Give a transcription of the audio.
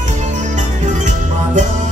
(no speech)